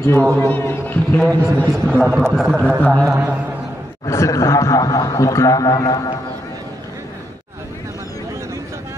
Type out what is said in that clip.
जो किक है इसमें किस प्रकार प्रदर्शन रहता है, प्रदर्शन रहा था उनका।